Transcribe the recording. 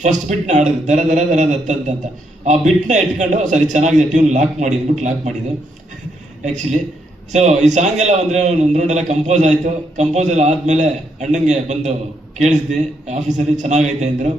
First ಬಿಟ್ನ ಆಡೋದು ದರ ದರ ದರ ದತ್ತಂತ ಅಂತ. ಆ ಬಿಟ್ನ ಇಟ್ಕೊಂಡು ಸರಿ ಚೆನ್ನಾಗಿದೆ ಟ್ಯೂನ್ ಲಾಕ್ ಮಾಡಿ ಅಂದ್ಬಿಟ್ಟು ಲಾಕ್ ಮಾಡಿದ್ದು ಆ್ಯಕ್ಚುಲಿ. ಸೊ ಈ ಸಾಂಗ್ ಎಲ್ಲ ಅಂದರೆ ಒಂದು ರೌಂಡೆಲ್ಲ ಕಂಪೋಸ್ ಆಯಿತು. ಕಂಪೋಸ್ ಎಲ್ಲ ಆದಮೇಲೆ ಅಣ್ಣಂಗೆ ಬಂದು ಕೇಳಿಸ್ದೆ ಆಫೀಸಲ್ಲಿ, ಚೆನ್ನಾಗೈತೆ ಅಂದರು.